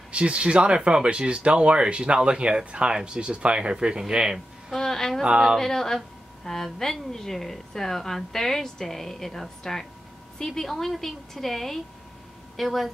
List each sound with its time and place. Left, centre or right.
0.1 s speech: right
4.6 s a woman's voice: centre